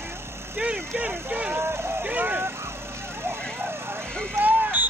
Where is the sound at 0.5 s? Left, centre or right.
Right.